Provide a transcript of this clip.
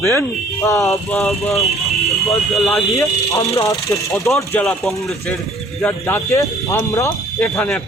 Band লাগিয়ে আমরা আজকে সদর জেলা কংগ্রেসের ডাকে আমরা এখানে।